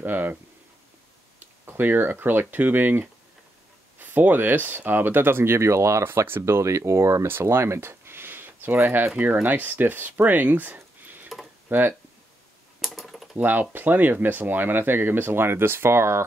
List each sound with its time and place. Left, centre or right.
0.0 s speech: right
1.7 s speech: right
12.8 s typing: centre
13.4 s speech: right